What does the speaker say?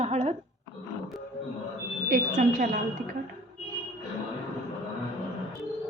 हळद, 1 चमचा लाल तिखट.